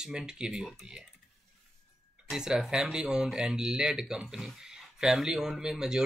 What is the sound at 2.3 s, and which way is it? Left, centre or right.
Speech, centre.